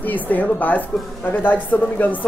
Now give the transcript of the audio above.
Isso, terreno básico. Na verdade, se eu não me engano, são